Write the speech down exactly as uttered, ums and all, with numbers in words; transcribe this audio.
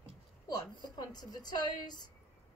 one. Up onto the toes.